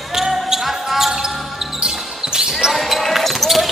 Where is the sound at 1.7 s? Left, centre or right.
Centre.